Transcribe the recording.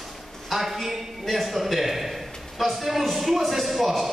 aqui nesta terra? Nós temos duas respostas.